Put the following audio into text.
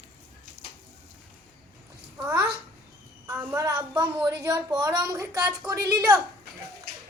আহ, আমার আব্বা মরে যাওয়ার পর আমাকে কাজ করে নিল।